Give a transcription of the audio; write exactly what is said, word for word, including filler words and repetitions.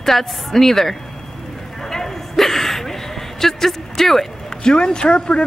That's neither. Just, just do it. Do interpretive.